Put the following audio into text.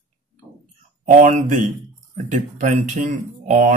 On the depending on.